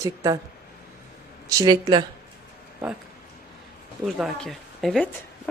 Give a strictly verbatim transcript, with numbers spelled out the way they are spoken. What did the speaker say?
Gerçekten. Çilekli. Bak. Buradaki. Evet.